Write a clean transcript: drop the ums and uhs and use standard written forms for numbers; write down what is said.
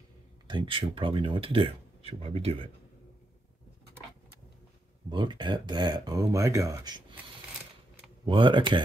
I think she'll probably know what to do. She'll probably do it. Look at that. Oh my gosh. What a cat.